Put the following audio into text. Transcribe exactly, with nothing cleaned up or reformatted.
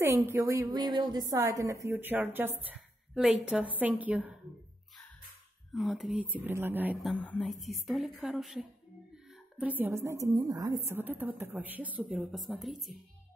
Thank you. We, we will decide in the future, just later. Thank you. Вот, видите, предлагает нам найти столик хороший. Друзья, вы знаете, мне нравится. Вот это вот так вообще супер. Вы посмотрите.